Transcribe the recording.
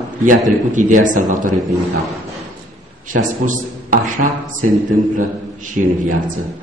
i-a trecut ideea salvatoare prin cap. Și a spus, așa se întâmplă și în viață.